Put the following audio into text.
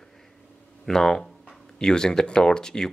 Now using the torch you